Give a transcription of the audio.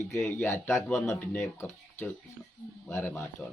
എനിക്ക് ഈ അറ്റാക്ക് വന്ന പിന്നെ കുറച്ച് വേറെ മാറ്റമാണ്.